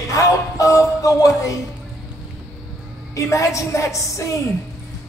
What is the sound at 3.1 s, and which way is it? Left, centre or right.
A man's voice, left.